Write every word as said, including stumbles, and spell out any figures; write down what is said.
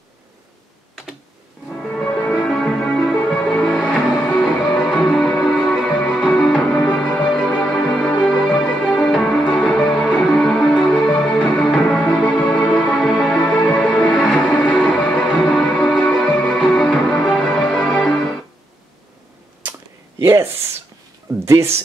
Yes, this